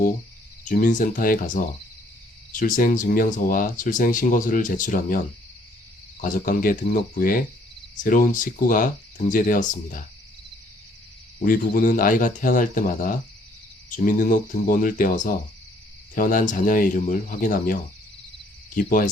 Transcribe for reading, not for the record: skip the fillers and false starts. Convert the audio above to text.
주민센터에 가서 출생증명서와 출생신고서를 제출하면 가족관계 등록부에 새로운 식구가 등재되었습니다. 우리 부부는 아이가 태어날 때마다 주민등록등본을 떼어서 태어난 자녀의 이름을 확인하며 기뻐했습니다.